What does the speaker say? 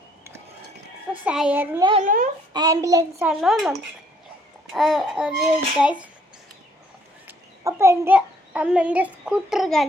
സൈറനാണോ ambulance ആണോ നമുക്ക് guys. അപ്പോൾ എന്റെ അമ്മന്റെ സ്കൂട്ടർ.